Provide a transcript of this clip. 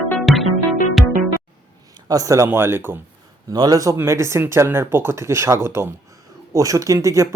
আসসালামু আলাইকুম। Knowledge of medicine চ্যানেলের পক্ষ থেকে স্বাগতম। ওষুধ কিনতে গিয়ে।